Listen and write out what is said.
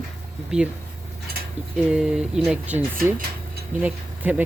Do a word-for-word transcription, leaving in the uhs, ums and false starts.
Bir e, inek cinsi. İnek demek.